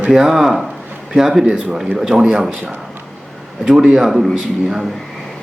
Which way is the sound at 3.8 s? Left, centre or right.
Centre.